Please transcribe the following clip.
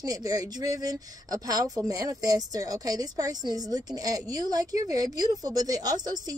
Very driven, a powerful manifester, okay? This person is looking at you like you're very beautiful, but they also see